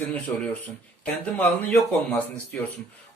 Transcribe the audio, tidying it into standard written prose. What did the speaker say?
Silmiş oluyorsun. Kendi malının yok olmasını istiyorsun.